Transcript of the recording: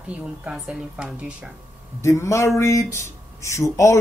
Happy Home Counseling Foundation. The married should all.